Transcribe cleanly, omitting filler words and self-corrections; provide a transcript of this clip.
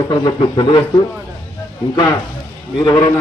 చెప్పి తెలియజేస్తూ, ఇంకా మీరు ఎవరైనా.